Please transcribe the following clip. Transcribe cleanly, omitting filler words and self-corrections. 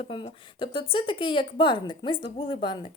Тобто це такий як барвник, ми здобули барвник.